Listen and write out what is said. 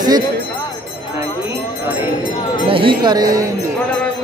नहीं करेंगे।